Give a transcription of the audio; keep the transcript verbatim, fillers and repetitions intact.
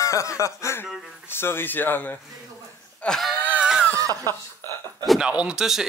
Sorry, Sjane. Nou, ondertussen.